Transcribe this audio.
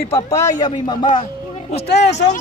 Mi papá y a mi mamá. Ustedes son